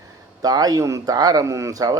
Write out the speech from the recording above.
தாயும் தாரமும்.